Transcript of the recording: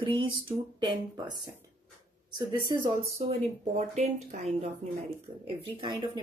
Increase to 10%. So this is also an important kind of numerical. Every kind of